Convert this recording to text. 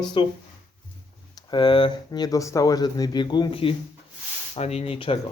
Prostu nie dostała żadnej biegunki ani niczego.